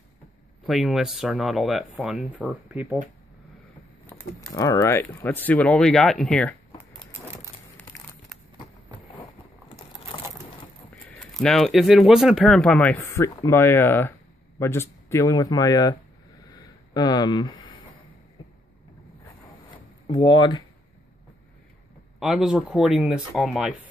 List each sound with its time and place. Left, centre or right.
0.7 s speech: centre
4.0 s speech: centre
7.6 s crumpling: centre
11.1 s speech: centre
16.5 s a sound: centre
20.1 s speech: left
20.3 s speech: centre
22.2 s speech: centre